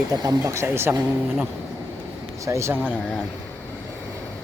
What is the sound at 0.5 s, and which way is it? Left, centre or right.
Speech, right.